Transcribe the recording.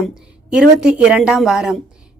22ஆம் வாரம்.